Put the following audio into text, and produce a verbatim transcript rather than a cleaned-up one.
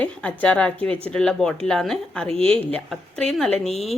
അച്ചാറാക്കി വെച്ചിട്ടുള്ള ബോട്ടിലാന്ന് അറിയേയില്ല. അത്രയും നല്ല നീ.